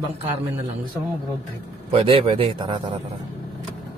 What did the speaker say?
Bang Carmen na lang. Gusto mo mag road trip? Pwede, pwede. Tara, tara, tara.